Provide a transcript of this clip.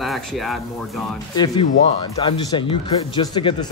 Actually add more Dawn if you want. I'm just saying you could, just to get this